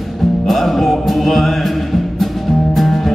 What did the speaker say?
I walk the line.